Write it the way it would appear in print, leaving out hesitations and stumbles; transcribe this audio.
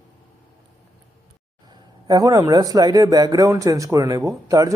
এখন আমরা স্লাইডের ব্যাকগ্রাউন্ড চেঞ্জ করে নেব। তার জন্য